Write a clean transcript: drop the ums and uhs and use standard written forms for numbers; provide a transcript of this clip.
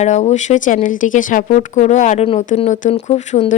আর অবশ্যই চ্যানেলটিকে সাপোর্ট করো, আরও নতুন নতুন খুব সুন্দর।